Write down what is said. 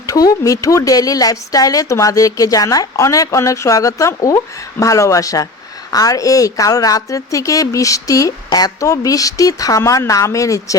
Mithu daily লাইফস্টাইলে তোমাদেরকে জানাই অনেক অনেক স্বাগতম ও ভালোবাসা। আর এই কাল রাত্রের থেকে বৃষ্টি, এত বৃষ্টি থামার নামে নিচ্ছে।